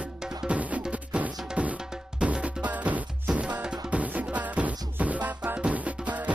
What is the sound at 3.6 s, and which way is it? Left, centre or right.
Music, centre.